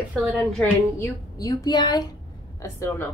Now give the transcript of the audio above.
Philodendron Joepii. I still don't know.